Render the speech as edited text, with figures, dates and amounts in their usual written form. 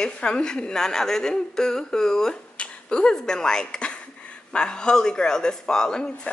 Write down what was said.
From none other than Boohoo. Boohoo's been like my holy grail this fall, let me tell.